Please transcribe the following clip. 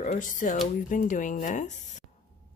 Or so we've been doing this.